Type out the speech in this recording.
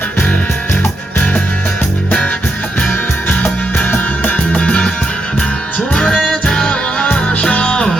ঝরে যাওয়া।